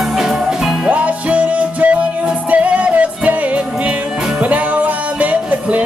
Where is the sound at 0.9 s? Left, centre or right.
Right.